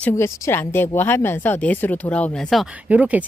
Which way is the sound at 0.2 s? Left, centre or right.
Left.